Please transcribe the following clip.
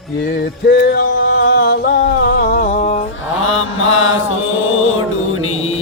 येथे आला. आम्हा सोडूनी.